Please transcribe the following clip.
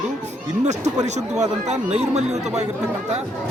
ಇನ್ನಷ್ಟು ಪರಿಶುದ್ಧವಾದಂಥ ನೈರ್ಮಲ್ಯಯುತವಾಗಿರ್ತಕ್ಕಂಥ.